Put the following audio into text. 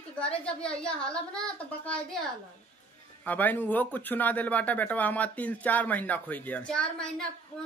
घरे जब यही हालब ना तो बकायदे हालब। अब बहन वो कुछ ना दिल बाटा बेटवा हमार 3-4 महीना खोई गया। 4 महीना।